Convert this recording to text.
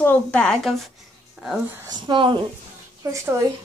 Little bag of small Toy Story.